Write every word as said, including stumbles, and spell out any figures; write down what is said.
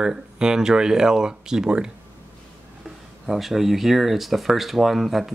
Android L keyboard. I'll show you here. It's the first one at the